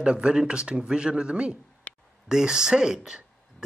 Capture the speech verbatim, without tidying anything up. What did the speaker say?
A very interesting vision with me. They said.